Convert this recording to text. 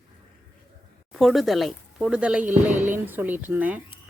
பொடுதலை இல்லை இல்லைன்னு சொல்லிட்டு இருந்தேன்.